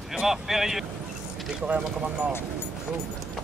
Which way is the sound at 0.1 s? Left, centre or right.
Centre.